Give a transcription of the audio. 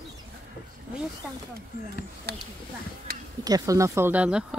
We stand from here and go to the back. Be careful not fall down though.